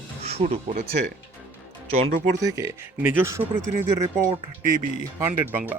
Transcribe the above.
শুরু করেছে। চন্দ্রপুর থেকে নিজস্ব প্রতিনিধির report, TV 100 Bangla.